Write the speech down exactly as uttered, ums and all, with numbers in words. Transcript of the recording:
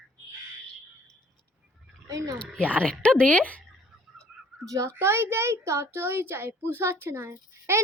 এই নাও। এ আর একটা দে। যতই দেই ততই চাই, পুষাচ্ছে না। এই।